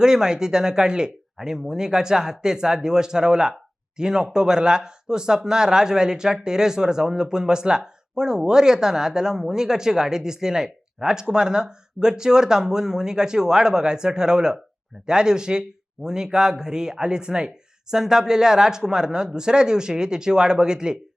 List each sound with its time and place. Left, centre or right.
0.0 s speech: centre